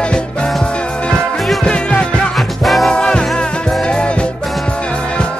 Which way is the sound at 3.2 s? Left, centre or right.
Centre.